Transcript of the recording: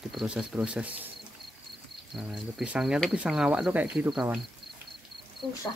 Diproses-proses. Nah, itu pisangnya tuh pisang awak tuh kayak gitu kawan. Susah.